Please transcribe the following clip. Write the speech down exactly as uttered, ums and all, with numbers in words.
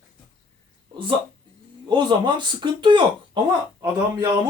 O zaman sıkıntı yok. Ama adam yağmur